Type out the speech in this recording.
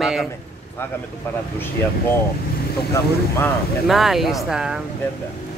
Φάγαμε το παραδοσιακό, το καβουρμά. Μάλιστα. Βέβαια.